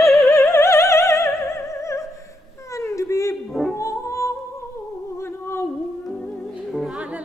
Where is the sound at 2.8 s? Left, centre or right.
Left.